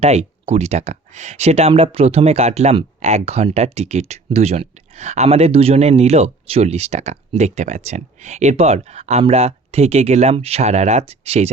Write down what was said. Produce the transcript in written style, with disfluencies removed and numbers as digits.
তাই 20 টাকা। সেটা আমরা প্রথমে কাটলাম 1 ঘন্টার টিকিট দুজনের, আমাদের দুজনের নিল 40 টাকা, দেখতে পাচ্ছেন। এরপর আমরা থেকে গেলাম সারা রাত সেই।